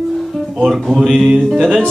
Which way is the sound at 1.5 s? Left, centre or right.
Centre.